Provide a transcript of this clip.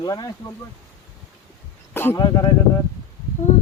चांगला नाही शिवलपट, चांगला करायचं तर.